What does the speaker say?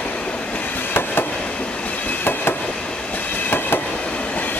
(no speech)